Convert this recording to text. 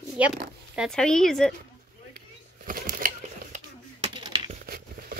Yep, that's how you use it.